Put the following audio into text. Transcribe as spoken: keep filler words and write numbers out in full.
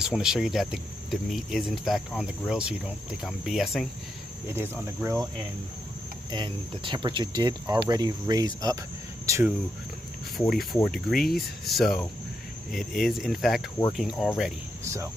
Just want to show you that the, the meat is in fact on the grill, so you don't think I'm BSing. It is on the grill, and and the temperature did already raise up to forty-four degrees, so it is in fact working already. So.